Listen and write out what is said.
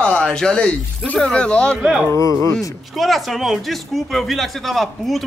Embalagem, olha aí. Deixa eu ver logo. Léo, de coração, irmão, desculpa, eu vi lá que você tava puto,